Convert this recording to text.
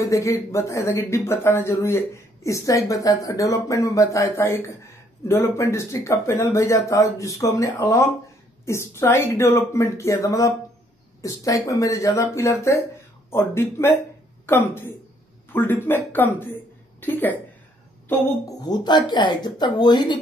देखिए बताया था कि डिप बताना जरूरी है, स्ट्राइक बताया था, डेवलपमेंट में बताया था, एक डेवलपमेंट डिस्ट्रिक्ट का पैनल भेजा था जिसको हमने along strike development किया था, मतलब स्ट्राइक में मेरे ज्यादा पिलर थे और डिप में कम थे, फुल डिप में कम थे, ठीक है। तो वो होता क्या है, जब तक वो ही नहीं।